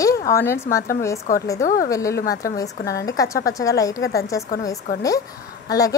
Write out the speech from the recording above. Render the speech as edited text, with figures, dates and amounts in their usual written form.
Onions మాత్రం వేసుకోవట్లేదు, వెల్లుల్లి మాత్రం వేసుకున్నానండి. కచ్చపచ్చగా లైట్గా దంచేసుకొని వేసుకోండి. అలాగే.